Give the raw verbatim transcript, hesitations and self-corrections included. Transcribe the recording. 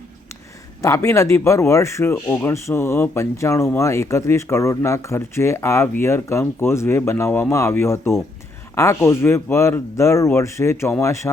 તાપી નદી પર વર્ષ ઓગણીસો પંચાણુંમાં એકત્રીસ કરોડના ખર્ચે આ વિયર કમ કોઝવે બનાવવામાં આવ્યો હતો. આ કોઝવે પર દર વર્ષે ચોમાસા.